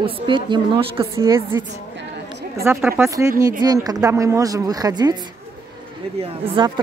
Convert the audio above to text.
Успеть немножко съездить. Завтра последний день, когда мы можем выходить. Завтра.